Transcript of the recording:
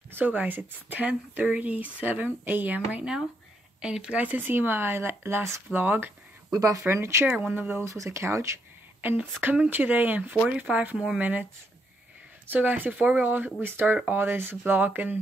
So guys, it's 10:37 a.m. right now, and if you guys can see my last vlog, we bought furniture, and one of those was a couch, and it's coming today in 45 more minutes. So guys, before we start all this vlog and